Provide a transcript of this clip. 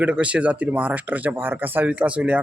कसे जातील, महाराष्ट्राच्या बाहेर कसा विकास होईल या.